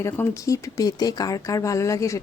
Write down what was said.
এরকম গিফট পেতে কার কার ভালো লাগে।